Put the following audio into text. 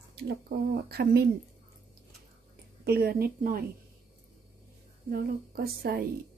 แล้วก็ขมิ้น เกลือนิดหน่อย แล้วเราก็ใส่